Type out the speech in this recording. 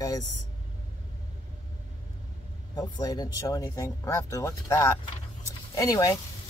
Guys, hopefully I didn't show anything. I'll have to look at that. Anyway,